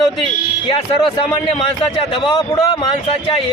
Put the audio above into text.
होती. या सर्वसामान्य माणसाच्या दबावापुढं, माणसाच्या.